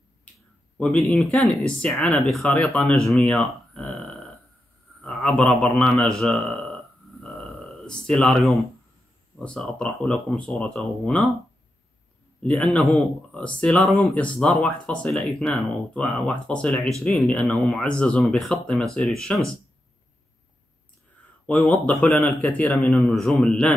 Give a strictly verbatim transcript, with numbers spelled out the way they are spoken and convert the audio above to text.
وبالإمكان الاستعانة بخريطة نجمية عبر برنامج ستيلاريوم، وسأطرح لكم صورته هنا، لأنه ستيلاريوم إصدار واحد فاصلة اثنان و واحد فاصلة عشرين، لأنه معزز بخط مسير الشمس، ويوضح لنا الكثير من النجوم.